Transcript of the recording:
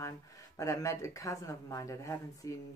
But I met a cousin of mine that I haven't seen.